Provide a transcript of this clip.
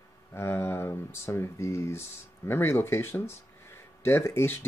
Some of these memory locations. Dev HD